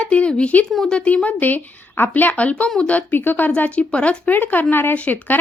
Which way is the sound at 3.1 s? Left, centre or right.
Left.